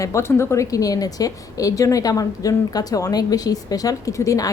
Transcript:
পছন্দ করে কিনে এনেছে। এর জন্য এটা আমার জন্য কাছে অনেক বেশি স্পেশাল। কিছুদিন।